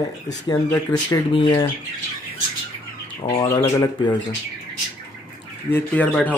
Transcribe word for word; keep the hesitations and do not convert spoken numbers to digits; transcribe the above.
इसके अंदर क्रिस्टेड भी हैं और अलग अलग पेयर्स हैं। ये एक पेयर बैठा।